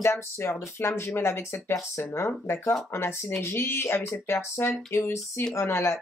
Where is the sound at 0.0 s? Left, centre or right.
Left.